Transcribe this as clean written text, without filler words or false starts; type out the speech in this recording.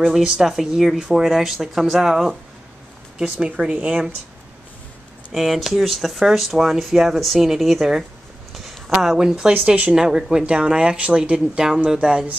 Release stuff a year before it actually comes out. Gets me pretty amped. And here's the first one, if you haven't seen it either. When PlayStation Network went down, I actually didn't download that as